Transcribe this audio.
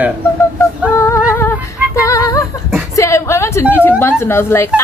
See, I went to meet him once and I was like,